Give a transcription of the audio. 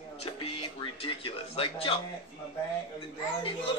To be ridiculous. Like, Joe, My back, are you done? It looks